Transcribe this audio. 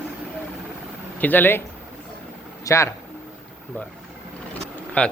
किती झाले? चार. बरं. हां.